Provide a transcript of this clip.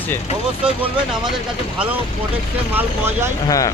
অবশ্যই বলবেন, আমাদের কাছে ভালো প্রোডাক্টের মাল পাওয়া যায়। হ্যাঁ।